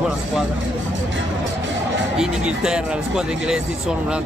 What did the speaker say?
Buona squadra. In Inghilterra le squadre inglesi sono un'altra.